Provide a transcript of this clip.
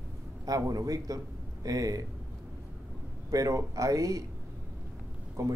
Ah, bueno, Víctor. Pero ahí, como